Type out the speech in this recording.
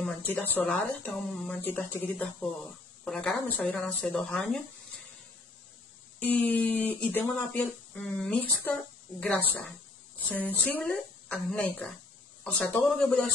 Manchitas solares, tengo manchitas chiquititas por la cara, me salieron hace 2 años. Y tengo la piel mixta, grasa, sensible, acnéica. O sea, todo lo que podía